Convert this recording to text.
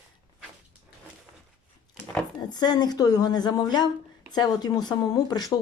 Це ніхто його не замовляв, це от йому самому прийшло.